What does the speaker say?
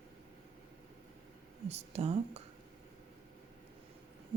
Ось так.